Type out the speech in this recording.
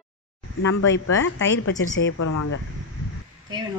நம்ம இப்போ தயிர் பச்சடி செய்ய போகிறோம் வாங்க. தேவையான.